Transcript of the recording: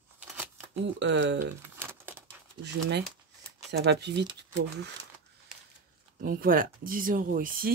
Où je mets, ça va plus vite pour vous. Donc voilà, 10 € ici.